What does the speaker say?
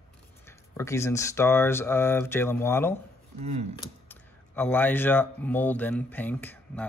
Rookies and stars of Jaylen Waddle. Elijah Molden, pink. Not